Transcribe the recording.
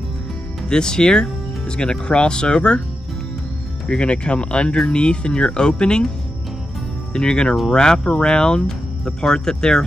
This here is gonna cross over. You're gonna come underneath in your opening. Then you're gonna wrap around the part that they're